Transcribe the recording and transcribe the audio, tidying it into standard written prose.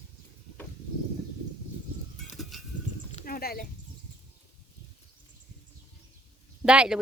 เอาได้เลย ได้แล้ว.